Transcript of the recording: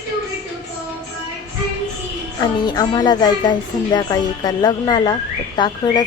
आणि आम्हाला जायचं आहे संध्याकाळी एका लग्नाला, तर दाखवेलच.